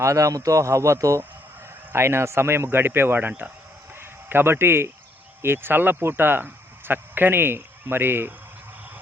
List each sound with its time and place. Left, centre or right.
0.0 s speech: right